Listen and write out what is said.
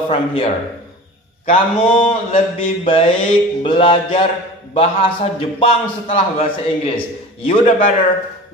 From here. Kamu lebih baik belajar bahasa Jepang setelah bahasa Inggris. You the better.